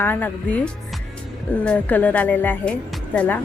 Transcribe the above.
छान अगदी कलर आलेला आहे त्याला.